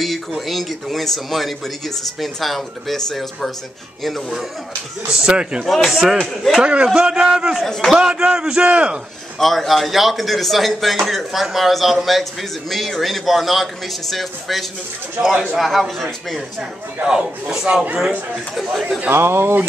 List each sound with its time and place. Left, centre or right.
0.0 s speech: centre
5.1 s speech: centre
5.7 s speech: centre
6.6 s a man's voice: right
6.9 s speech: centre
7.5 s speech: centre
8.1 s a man's voice: centre
9.4 s speech: centre
19.0 s speech: right